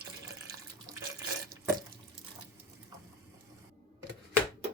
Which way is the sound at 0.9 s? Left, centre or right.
Centre.